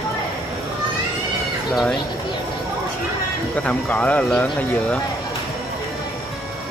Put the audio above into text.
Đấy, có thảm cỏ rất là lớn ở giữa.